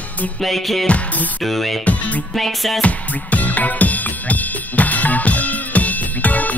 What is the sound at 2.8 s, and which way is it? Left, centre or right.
Music, left.